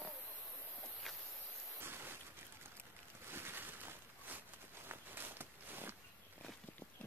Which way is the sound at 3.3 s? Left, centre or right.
Right.